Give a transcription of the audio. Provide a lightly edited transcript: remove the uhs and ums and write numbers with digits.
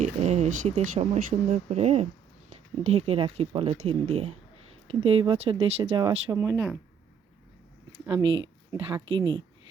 শীতের সময় সুন্দর করে ঢেকে রাখি পলিথিন দিয়ে, কিন্তু এই বছর দেশে যাওয়ার সময় না আমি ঢাকিনি।